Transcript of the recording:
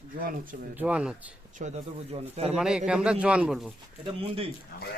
জোয়ান হচ্ছে ভাই এটা। জোয়ান হচ্ছে। 6 দাঁতের উপর জোয়ান হচ্ছে। তার মানে একে আমরা জোয়ান বলবো। এটা মুন্ডি।